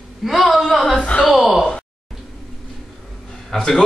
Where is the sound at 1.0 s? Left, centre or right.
Left.